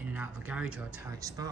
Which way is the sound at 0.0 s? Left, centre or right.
Centre.